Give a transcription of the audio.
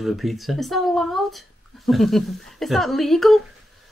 Of a pizza. Is that allowed? Is that legal?